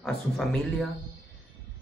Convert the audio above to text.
A su familia.